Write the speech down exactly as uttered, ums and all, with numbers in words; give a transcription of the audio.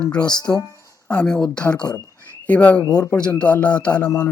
গ্রস্ত আমি উদ্ধার করব। এভাবে ভোর পর্যন্ত আল্লাহ তাআলা মানুষ।